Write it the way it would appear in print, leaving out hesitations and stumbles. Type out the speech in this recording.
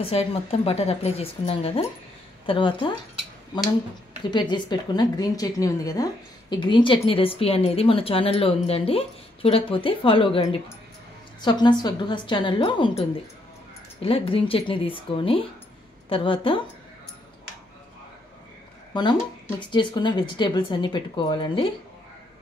Side మొత్తం butter apply చేసుకున్నాం కదా. తర్వాత మనం ప్రిపేర్ చేసి పెట్టుకున్న గ్రీన్ చట్నీ ఉంది కదా, ఈ గ్రీన్ చట్నీ రెసిపీ అనేది మన ఛానల్లో ఉందండి, చూడకపోతే ఫాలో కండి, స్వప్న స్వగృహ ఛానల్లో ఉంటుంది. ఇలా గ్రీన్ చట్నీ తీసుకొని తర్వాత మనం మిక్స్ చేసుకున్న వెజిటేబుల్స్ అన్నీ పెట్టుకోవాలండి.